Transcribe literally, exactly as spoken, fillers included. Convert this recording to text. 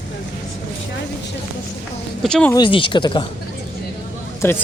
По чому гвоздичка така?